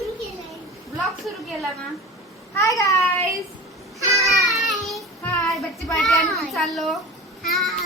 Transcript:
Blog सुरू केला ना. Hi guys. हाय. हाय बच्ची पार्टी, आम्ही कुठे चाललो?